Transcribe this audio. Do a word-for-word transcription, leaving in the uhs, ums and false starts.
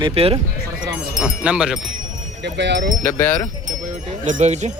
మీ పేరు? నెంబర్ చెప్పు. డెబ్బై ఆరు. డెబ్బై ఆరు. డెబ్బై ఒకటి. డెబ్బై ఒకటి.